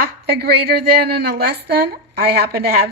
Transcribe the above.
A greater than and a less than. I happen to have